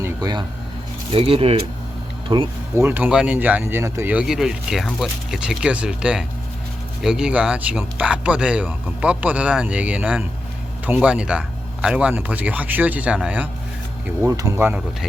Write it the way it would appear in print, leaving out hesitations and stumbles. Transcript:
이고요. 여기를 올 동관인지 아닌지는 또 여기를 이렇게 한번 이렇게 제꼈을 때 여기가 지금 뻣뻣해요. 그럼 뻣뻣하다는 얘기는 동관이다. 알관은 벌써 이게 확 휘어지잖아요. 올 동관으로 돼.